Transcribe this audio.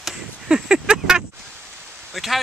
The